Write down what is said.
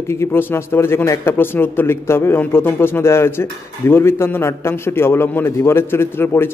কী কী প্রশ্ন আসতে পারে, যে কোনো একটা প্রশ্নের উত্তর লিখতে হবে। যেমন প্রথম প্রশ্ন দেওয়া হয়েছে, ধীবর বৃত্তান্ত নাট্যাংশটি অবলম্বনে ধীবরের চরিত্রের পরিচয়।